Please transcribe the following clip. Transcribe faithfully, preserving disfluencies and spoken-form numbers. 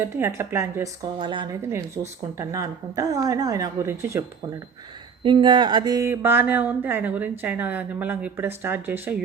ఎట్లా ప్లాన్ చేసుకోవాలా అనేది నేను చూసుకుంటున్నా అనుకుంటా ఆయన ఆయన గురించి చెప్పుకున్నాడు. ఇంకా అది బాగానే ఉంది. ఆయన గురించి ఆయన నిమ్మలంగా ఇప్పుడే స్టార్ట్ చేసే.